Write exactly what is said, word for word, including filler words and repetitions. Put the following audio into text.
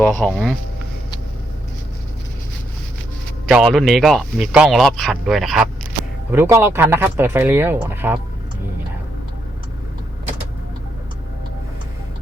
ตัวของ จอรุ่นนี้ก็มีกล้องรอบคันด้วยนะครับ มาดูกล้องรอบคันนะครับ เปิดไฟเลี้ยวนะครับ นี่นะครับ